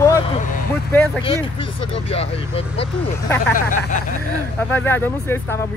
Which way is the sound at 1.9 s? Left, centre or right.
Centre.